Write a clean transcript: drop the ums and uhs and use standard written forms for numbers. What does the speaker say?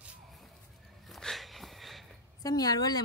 Ese es mi árbol de